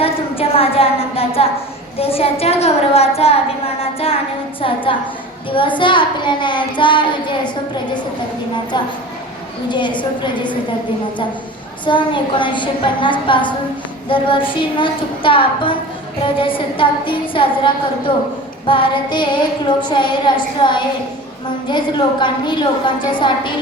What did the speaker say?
तुमच्या माझ्या आनंदाचा, देशाच्या गौरवाचा, अभिमानाचा आणि उत्साहाचा दिवस आपल्या न्यायाचा. विजय असो प्रजासत्ताक दिनाचा, विजय असो प्रजासत्ताक दिनाचा. सन 1950पासून दरवर्षी न चुकता आपण प्रजासत्ताक दिन साजरा करतो. भारत हे एक लोकशाही राष्ट्र आहे, म्हणजेच लोकांनी लोकांच्यासाठी.